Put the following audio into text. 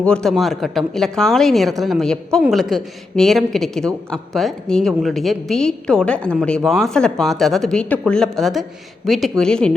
முகூர்த்தமாக இருக்கட்டும், இல்லை காலை நேரத்தில் நம்ம எப்போ உங்களுக்கு நேரம் கிடைக்குதோ அப்போ நீங்கள் உங்களுடைய வீட்டோட நம்முடைய வாசலை பார்த்து, அதாவது வீட்டுக்குள்ளே, அதாவது வீட்டுக்கு வெளியில் நின்று.